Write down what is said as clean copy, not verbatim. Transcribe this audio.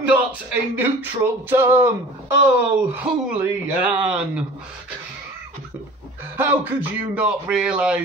Not a neutral term. Oh, Julian. How could you not realise?